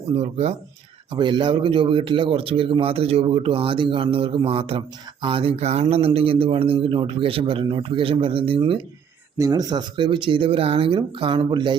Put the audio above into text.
എന്ന് ഓർക്കുക. അപ്പോൾ എല്ലാവർക്കും ജോബ് കിട്ടില്ല, കുറച്ച് പേർക്ക് മാത്രമേ ജോബ് കിട്ടൂ, ആദ്യം കാണുന്നവർക്ക് മാത്രം. ആദ്യം കാണണമെന്നുണ്ടെങ്കിൽ എന്ത് വേണം? നിങ്ങൾക്ക് നോട്ടിഫിക്കേഷൻ വരണം. നോട്ടിഫിക്കേഷൻ വരണമെങ്കിൽ നിങ്ങൾ സബ്സ്ക്രൈബ് ചെയ്തവരാണെങ്കിലും കാണുമ്പോൾ ലൈക്ക്.